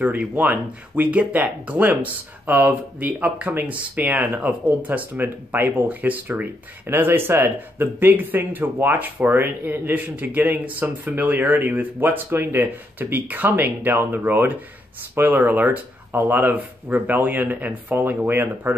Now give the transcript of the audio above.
31, we get that glimpse of the upcoming span of Old Testament Bible history. And as I said, the big thing to watch for, in addition to getting some familiarity with what's going to be coming down the road, spoiler alert, a lot of rebellion and falling away on the part